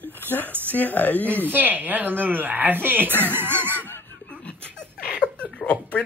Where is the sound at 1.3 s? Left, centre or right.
Right.